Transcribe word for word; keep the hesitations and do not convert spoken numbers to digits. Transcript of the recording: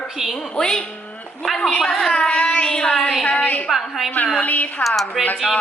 Pink อุ้ย อันนี้ ของคนไทย ใช่อันนี้พี่ปังให้มา พี่มูลี่ทำ เรจี แล้วก็